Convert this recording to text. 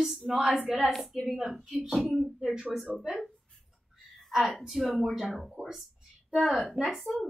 Just not as good as giving them, keeping their choice open to a more general course. The next thing